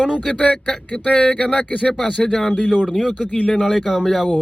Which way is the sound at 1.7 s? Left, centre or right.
Left.